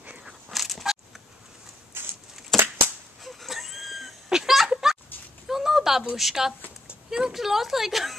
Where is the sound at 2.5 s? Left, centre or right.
Centre.